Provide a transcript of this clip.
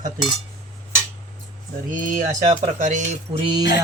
खातोय. तर ही अशा प्रकारे पुरी.